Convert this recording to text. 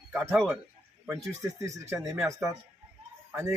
काठावर 25 ते 30 रिक्षा नेहमी असतात. अनेक.